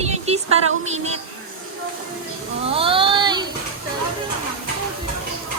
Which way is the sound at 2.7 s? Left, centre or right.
Centre.